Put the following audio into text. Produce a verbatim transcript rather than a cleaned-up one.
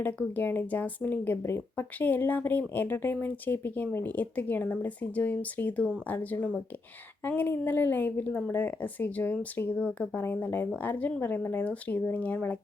നടക്കുകയാണ് ജാസ്മിനും ഗബ്രിയും. പക്ഷേ എല്ലാവരെയും എന്റർടൈൻമെൻറ്റ് ചെയ്യിപ്പിക്കാൻ വേണ്ടി എത്തുകയാണ് നമ്മുടെ സിജോയും ശ്രീതുവും അർജുനുമൊക്കെ. അങ്ങനെ ഇന്നലെ ലൈവിൽ നമ്മുടെ സിജോയും ശ്രീതുവും ഒക്കെ പറയുന്നുണ്ടായിരുന്നു, അർജുൻ പറയുന്നുണ്ടായിരുന്നു ശ്രീതുവിനെ ഞാൻ.